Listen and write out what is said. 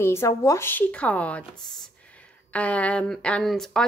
These are washi cards. And I've